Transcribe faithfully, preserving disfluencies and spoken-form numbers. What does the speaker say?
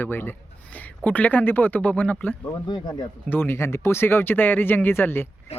बैल आहे. कुठल्या खांदी पोहतो बबन आपलं? बबन दोन्ही खांदे आता. दोन्ही खांदी. पुसेगावची तयारी जंगी चालली आहे.